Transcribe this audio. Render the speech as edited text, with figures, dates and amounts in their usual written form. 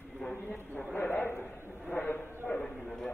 Ils ont dit, donc voilà, avec une mère.